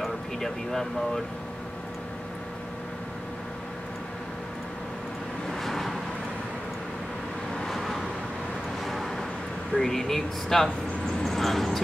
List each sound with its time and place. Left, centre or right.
0.4 s speech: centre
5.5 s vehicle: centre
7.6 s vehicle: centre
9.8 s speech: centre